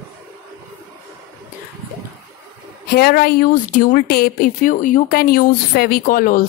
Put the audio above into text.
Here I use dual tape. If you can use Fevicol also.